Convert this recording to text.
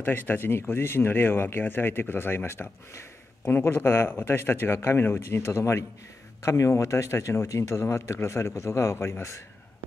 私たちにご自身の霊を分け与えてくださいました。このことから、私たちが神のうちにとどまり、神も私たちのうちにとどまってくださることがわかります。